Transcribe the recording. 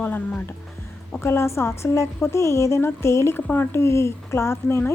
ఒకవేళ సాక్సులు లేకపోతే ఏదైనా తేలికపాటి క్లాత్నైనా.